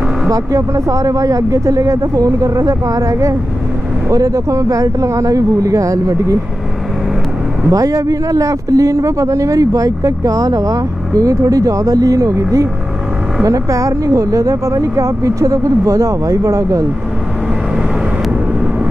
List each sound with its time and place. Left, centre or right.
0.3 s speech: right
7.7 s speech: right